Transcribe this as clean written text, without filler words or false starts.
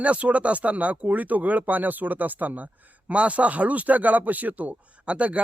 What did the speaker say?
पाण्यात सोडत असताना कोळी तो गळ पाण्यात सोडत असताना मासा हळूच त्या गळापाशी येतो आणि त्या.